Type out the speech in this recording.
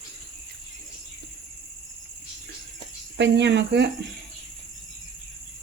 അപ്പം ഇനി നമുക്ക്